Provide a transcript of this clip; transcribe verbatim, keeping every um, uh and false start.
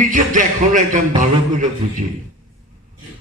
যে দেখো না, এটা আমি ভালো করে বুঝি।